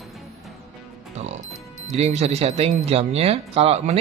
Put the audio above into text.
Tuh. Jadi bisa disetting jamnya. Kalau menit.